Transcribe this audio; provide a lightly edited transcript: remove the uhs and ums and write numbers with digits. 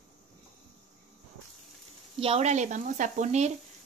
Y ahora le vamos a poner